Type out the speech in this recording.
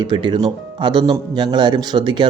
പെട്ടിരുന്നു. അതൊന്നും ഞങ്ങളാരും ശ്രദ്ധിക്കാറുമില്ല.